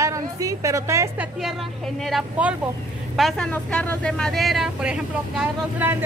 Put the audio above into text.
Sí, pero toda esta tierra genera polvo. Pasan los carros de madera, por ejemplo, carros grandes.